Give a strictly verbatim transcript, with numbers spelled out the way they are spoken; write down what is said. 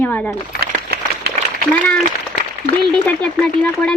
ధన్యవాదాలు. మన దిల్ టీచర్ చెప్తున్నట్టుగా కూడా.